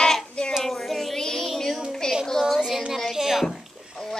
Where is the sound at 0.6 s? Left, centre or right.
Centre.